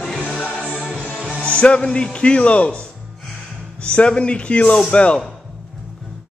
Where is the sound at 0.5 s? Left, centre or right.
Centre.